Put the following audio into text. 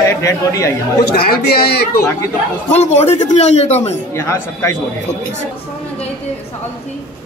Dead body आई है, कुछ घायल भी आए हैं एक दो। बाकी तो कुल बॉडी कितनी आई है एटा में? यहाँ 27 बॉडी है। में गए थे, साल थी।